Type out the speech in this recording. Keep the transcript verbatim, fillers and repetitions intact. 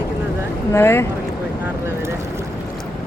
ഇന്നലെ. ആറര വരെ.